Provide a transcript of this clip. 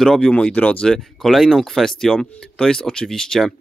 Drobiu, moi drodzy, kolejną kwestią to jest oczywiście